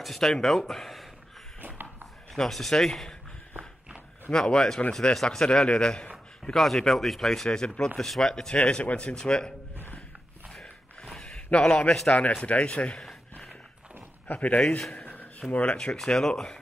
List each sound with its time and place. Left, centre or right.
0.0 s speech: centre
1.6 s a sound: right
2.3 s speech: centre
4.3 s speech: centre
6.5 s speech: centre
8.0 s speech: centre
8.5 s speech: left
10.5 s a sound: centre
12.1 s speech: left
13.0 s a sound: centre
14.2 s speech: left
15.0 s a sound: left
15.5 s speech: left
16.0 s speech: centre